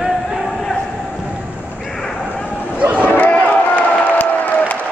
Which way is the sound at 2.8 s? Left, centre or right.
Right.